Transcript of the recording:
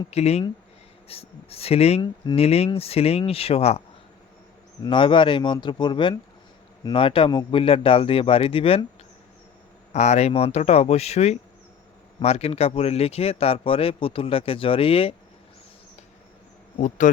Killing ceiling নিলিং ceiling সোহা। 9বার এই মন্ত্র পড়বেন, 9টা মুকবিল্লার ডাল দিয়ে বাড়ি দিবেন। আর এই মন্ত্রটা অবশ্যই মার্কিন কাপড়ে লিখে তারপরে পুতুলটাকে জড়িয়ে উত্তর।